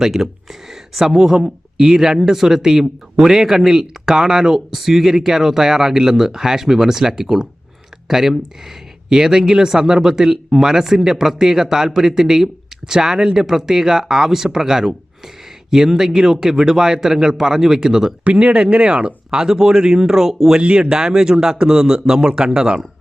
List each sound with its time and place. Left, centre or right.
0.0 s speech: centre
18.3 s speech: right; by 20.6 s centre
20.6 s speech: right